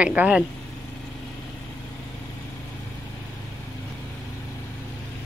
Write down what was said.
All right, go ahead.